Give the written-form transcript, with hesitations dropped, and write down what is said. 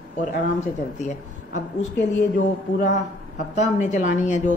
और आराम से चलती है। अब उसके लिए जो पूरा हफ्ता हमने चलानी है, जो।